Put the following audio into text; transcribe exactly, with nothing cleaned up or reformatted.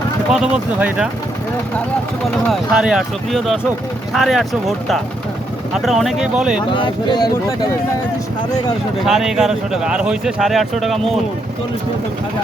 কত বলছে ভাই এটা? সাড়ে আটশো বলে ভাই। সাড়ে আটশো। প্রিয় দর্শক, সাড়ে আটশো ভুট্টা। আপনারা অনেকেই বলেন সাড়ে এগারোশো টাকা। সাড়ে এগারোশো টাকা, আর হয়েছে সাড়ে আটশো টাকা মূল। চল্লিশ টাকা।